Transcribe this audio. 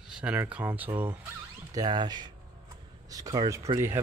Center console, dash. This car is pretty heavy.